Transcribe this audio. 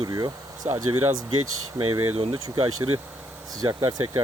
Duruyor. Sadece biraz geç meyveye döndü çünkü aşırı sıcaklar tekrar.